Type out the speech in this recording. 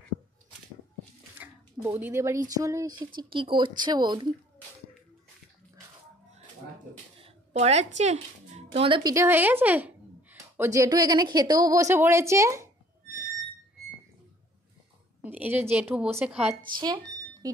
বৌদিদের বাড়ি চলে এসেছি। কি করছে বৌদি? পড়াচ্ছে। তোমাদের পিঠে হয়ে গেছে? ও জেঠু এখানে খেতেও বসে পড়েছে। এই যে জেঠু বসে খাচ্ছে।